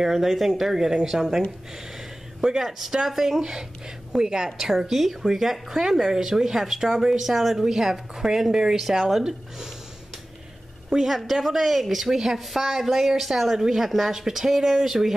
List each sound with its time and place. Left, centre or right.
0.0 s speech: centre
2.4 s speech: centre
10.9 s speech: centre